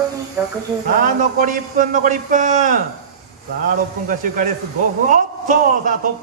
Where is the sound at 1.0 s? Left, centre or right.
Right.